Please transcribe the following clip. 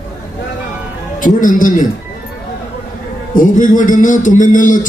చూడండి ఎంత అన్యాయం. ఓపిక పట్టినా 9 నెలలు.